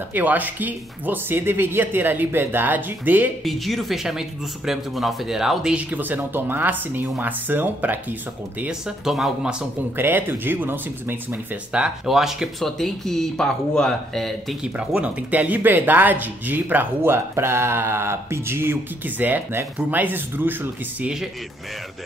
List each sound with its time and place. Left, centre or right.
0.1 s speech: right
3.4 s speech: centre
5.8 s speech: right
8.6 s speech: centre
9.9 s speech: right
11.7 s speech: centre
12.6 s speech: centre
15.0 s speech: right